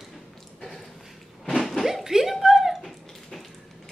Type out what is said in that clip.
Peanut butter?